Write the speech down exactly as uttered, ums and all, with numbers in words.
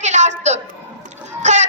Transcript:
केलं असतं. खरं.